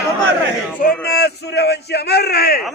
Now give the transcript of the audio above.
अमर रहे. सोमनाथ सूर्यवंशी अमर रहे.